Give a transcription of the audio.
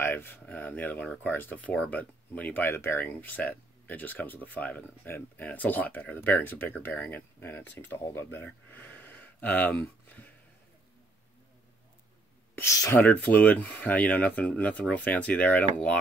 The other one requires the 4, but when you buy the bearing set, it just comes with a 5, and it's a lot better. The bearing's a bigger bearing, and it seems to hold up better. 100 fluid, you know, nothing real fancy there. I don't lock.